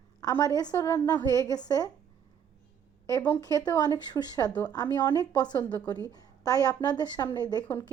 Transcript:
আমার এঁচোড় রান্না হয়ে গেছে এবং খেতেও অনেক সুস্বাদু, আমি অনেক পছন্দ করি। তাই আপনাদের সামনে দেখুন।